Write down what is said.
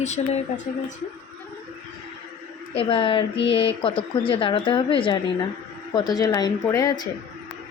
চিকিৎসালয়ের কাছাকাছি। এবার গিয়ে কতক্ষণ যে দাঁড়াতে হবে জানি না, কত যে লাইন পড়ে আছে।